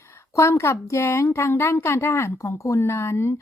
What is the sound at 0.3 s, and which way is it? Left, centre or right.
A woman's voice, left.